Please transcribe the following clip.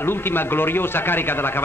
L'ultima gloriosa carica della cavalleria.